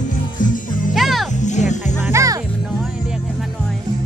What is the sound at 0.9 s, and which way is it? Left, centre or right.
Music, centre.